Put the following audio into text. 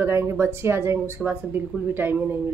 लगाएंगे, बच्चे आ जाएंगे, उसके बाद से बिल्कुल भी टाइम ही नहीं मिलेगा।